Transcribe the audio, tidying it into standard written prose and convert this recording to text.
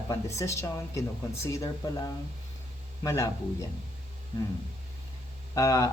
Pang decision, kinoconsider pa lang, malabo yan.